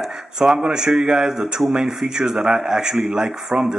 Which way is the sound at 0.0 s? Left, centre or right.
Centre.